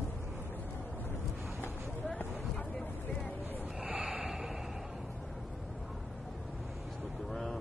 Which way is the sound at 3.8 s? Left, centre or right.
Centre.